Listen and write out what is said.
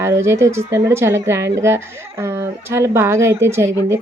ఆ రోజైతే వచ్చేసింది అనమాట. చాలా గ్రాండ్గా చాలా బాగా అయితే జరిగింది.